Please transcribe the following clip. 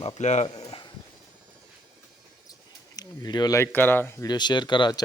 आपल्या video like करा, video share करा.